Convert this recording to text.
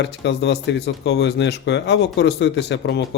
Vertical з 20% знижкою, або користуйтеся промокодом.